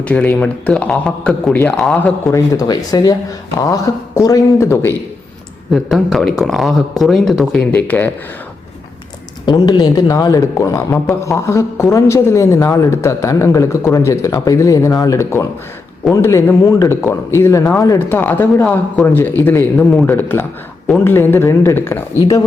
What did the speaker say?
கூற்றுகளையும் எடுத்து ஆக்கக்கூடிய ஆக குறைந்த தொகை. சரியா? ஆக குறைந்த தொகை, இதைத்தான் கவனிக்கணும். ஆக குறைந்த தொகைன்றக்க 1லேருந்து 4 எடுக்கணுமா? அப்போ ஆக குறைஞ்சதுலேருந்து 4 எடுத்தால் தான் எங்களுக்கு குறைஞ்சது வரும். அப்போ இதுலேருந்து 4 எடுக்கணும், 1லேருந்து 3 எடுக்கணும். இதில் 4 எடுத்தால் அதை விட ஆக குறைஞ்ச இதுலேருந்து 3 எடுக்கலாம். 1லேருந்து 2 எடுக்கணும். இதை.